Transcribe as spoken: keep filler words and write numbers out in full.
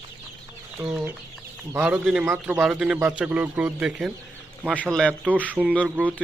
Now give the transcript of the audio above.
তো বারো দিনে, মাত্র বারো দিনে বাচ্চাগুলোর গ্রোথ দেখেন, মাশাআল্লাহ এত সুন্দর গ্রোথ।